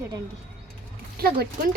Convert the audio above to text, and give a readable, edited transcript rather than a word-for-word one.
చూడండి, ఇట్లా కొట్టుకుంటూ.